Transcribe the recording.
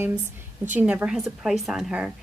And she never has a price on her.